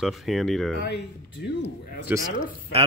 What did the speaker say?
Stuff handy to... I do, as a matter of fact.